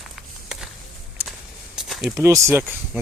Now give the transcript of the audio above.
І плюс, як на